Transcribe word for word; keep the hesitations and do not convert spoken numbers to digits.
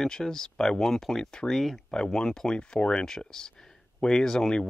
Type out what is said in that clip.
Inches by one point three by one point four inches. Weighs only